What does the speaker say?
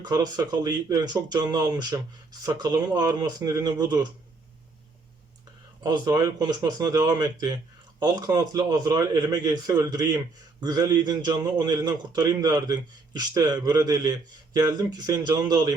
Kara sakallı yiğitlerin çok canını almışım. Sakalımın ağarması nedeni budur. Azrail konuşmasına devam etti. Al kanatlı Azrail elime geçse öldüreyim. Güzel yiğidin canını onun elinden kurtarayım derdin. İşte bre deli. Geldim ki senin canını da alayım.